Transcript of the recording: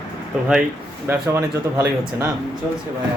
তো ভাই, ব্যবসা বাণিজ্য তো ভালোই হচ্ছে না? চলছে ভাই।